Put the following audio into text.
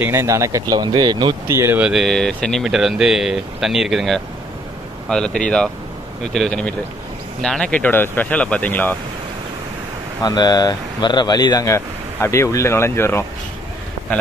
பார்த்தீங்கன்னா இந்த அணைக்கட்டில் வந்து 170 சென்டிமீட்டர் வந்து தண்ணி இருக்குதுங்க. அதில் தெரியுதா 170 சென்டிமீட்டர். இந்த அணைக்கட்டோட ஸ்பெஷலை பார்த்தீங்களா, அந்த வர்ற வழி தாங்க. அப்படியே உள்ளே நுழைஞ்சு வர்றோம்.